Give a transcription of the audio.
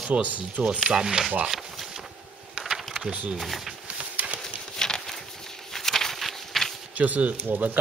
做10做3的话，就是我们。